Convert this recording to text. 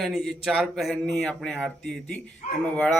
જે ચાર પહેરની આપણે આરતી હતી એમાં વડા.